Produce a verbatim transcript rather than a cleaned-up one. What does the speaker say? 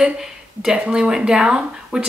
Definitely went down, which